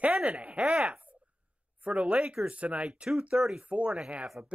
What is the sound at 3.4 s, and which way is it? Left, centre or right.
Speech, centre.